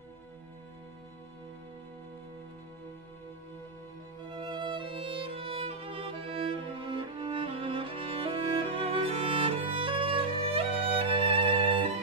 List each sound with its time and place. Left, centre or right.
4.3 s music: centre